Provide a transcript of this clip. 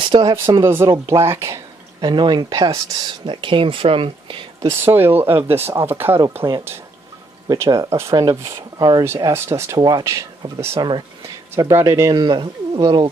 Still have some of those little black annoying pests that came from the soil of this avocado plant, which a friend of ours asked us to watch over the summer. So I brought it in the little